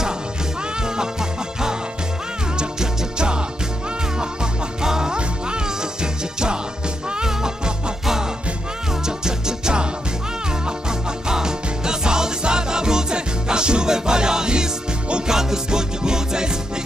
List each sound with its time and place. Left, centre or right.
2.5 s music: right
7.2 s music: centre
10.9 s music: right